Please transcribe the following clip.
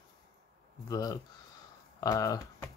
The